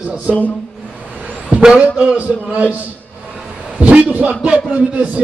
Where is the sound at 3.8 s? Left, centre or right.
Right.